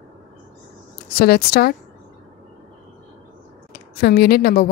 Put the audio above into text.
So let's start. From unit number